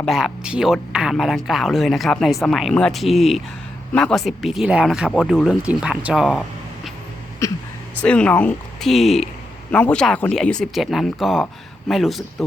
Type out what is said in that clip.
แบบที่โอ๊ตอ่านมาดังกล่าวเลยนะครับ ในสมัยเมื่อที่ มากกว่า 10 ปีที่แล้วนะครับโอ๊ตดูเรื่องจริงผ่านจอ ซึ่งน้องผู้ชายคนที่อายุ 17 นั้นก็ไม่รู้สึกตัว